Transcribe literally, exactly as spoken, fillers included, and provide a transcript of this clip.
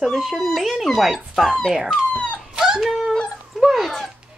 So there shouldn't be any white spot there. No. What?